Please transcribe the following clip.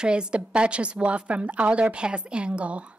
Trace the buttress wall from the outer path angle.